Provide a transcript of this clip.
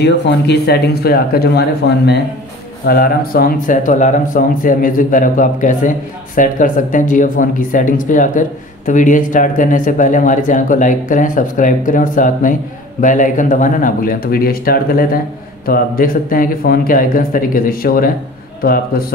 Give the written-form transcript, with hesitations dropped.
जियो phone की settings पे आकर जो हमारे फ़ोन में अलार्म सॉन्ग्स है, तो अलार्म सॉन्ग्स या म्यूज़िक वगैरह को आप कैसे सेट कर सकते हैं जियो फ़ोन की सेटिंग्स पे जाकर। तो वीडियो स्टार्ट करने से पहले हमारे चैनल को लाइक करें, सब्सक्राइब करें और साथ में ही बेल आइकन दबाना ना भूलें। तो वीडियो स्टार्ट कर लेते हैं। तो आप देख सकते हैं कि फ़ोन के आइकन्स तरीके से शो हो रहे हैं। तो आपको।